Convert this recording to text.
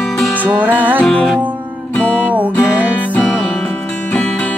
초라한 골목에서.